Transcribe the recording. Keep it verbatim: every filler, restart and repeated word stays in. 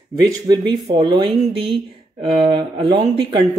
which will be following the uh, along the contour.